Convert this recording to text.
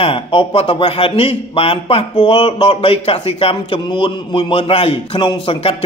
ឧបទ្ទវហេតុនេះបានប៉ះពាល់ដល់ដីកសិកម្មចំនួន 10000 រៃក្នុងសង្កាត់។